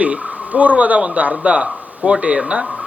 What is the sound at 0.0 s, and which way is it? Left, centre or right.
Speech, right.